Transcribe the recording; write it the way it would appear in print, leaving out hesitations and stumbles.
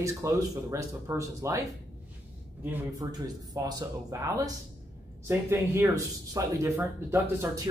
Closed for the rest of a person's life. Again, we refer to it as the fossa ovalis. Same thing here is slightly different. The ductus arteriosus.